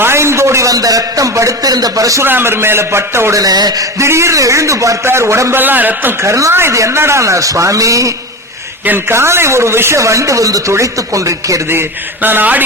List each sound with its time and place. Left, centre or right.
0.0 s a sound: right
0.7 s speech: right
2.2 s speech: right
3.3 s speech: right
4.0 s a man's voice: right
5.0 s speech: right
5.6 s a man's voice: right
6.2 s a man's voice: right
6.5 s a man's voice: right
9.0 s speech: right
10.0 s a man's voice: right
11.7 s a man's voice: right